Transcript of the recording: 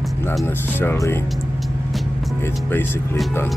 Not necessarily. It's basically done.